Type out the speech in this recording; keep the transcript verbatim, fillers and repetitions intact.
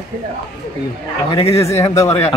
അയ്യോ, അങ്ങനെയൊക്കെ ചോദിച്ചാൽ ഞാൻ എന്താ പറയാ?